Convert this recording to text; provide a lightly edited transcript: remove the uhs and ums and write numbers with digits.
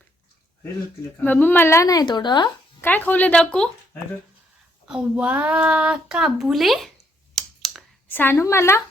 बाबू मला नाही थोडं. काय खावले दाखवू? वा काबुले सानू मला.